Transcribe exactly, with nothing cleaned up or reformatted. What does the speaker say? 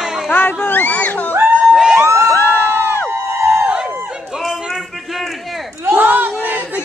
Bye, Bob. Long live the king! Long live the